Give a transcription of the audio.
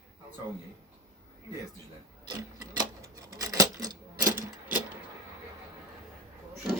Co u niej? Jest źle.